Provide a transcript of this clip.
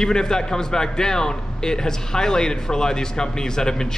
Even if that comes back down, it has highlighted for a lot of these companies that have been